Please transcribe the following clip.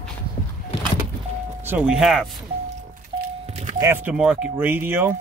So we have aftermarket radio.